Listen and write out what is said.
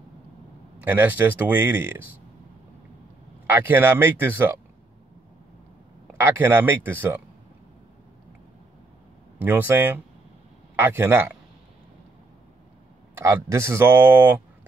And that's just the way it is. I cannot make this up. I cannot make this up. You know what I'm saying? I cannot. This is all.